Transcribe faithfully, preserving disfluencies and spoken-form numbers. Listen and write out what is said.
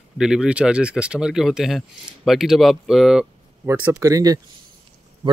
Delivery charges customer के होते हैं। बाकी जब आप व्हाट्सअप करेंगे।